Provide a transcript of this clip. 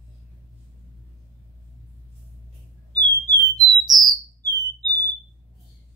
(no speech)